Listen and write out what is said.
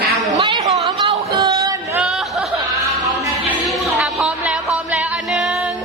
ไม่หอมเอาคืน เออ อ่ะพร้อมแล้วพร้อมแล้วอ่ะหนึ่ง